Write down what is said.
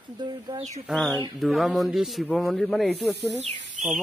দুৰ্গা মন্দিৰ, শিৱ মন্দিৰ, মানে এইটো একচুৱেলি ক'ব।